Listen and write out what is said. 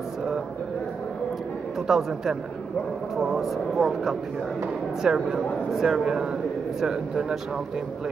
2010, it was World Cup here in Serbia international team.